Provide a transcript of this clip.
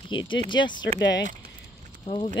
It did yesterday. Well, we're